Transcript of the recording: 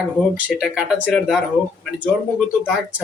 হোক, সেটা কাটাছেঁড়ার দাগ হোক, মানে জন্মগত দাগ।